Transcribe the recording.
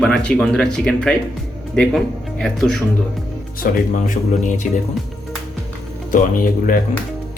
বানাচ্ছি গন্ধরাজ chicken fry. দেখুন এত সুন্দর সলিড মাংসগুলো নিয়েছি দেখুন। তো আমি এগুলো এখন